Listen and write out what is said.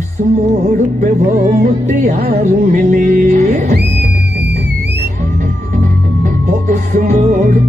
उस मोड़ पे वो मुटियार मिली, उस मोड़।